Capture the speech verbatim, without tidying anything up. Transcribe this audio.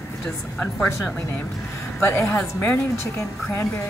which is unfortunately named, but it has marinated chicken, cranberry,